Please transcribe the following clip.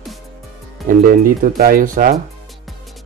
And then dito tayo sa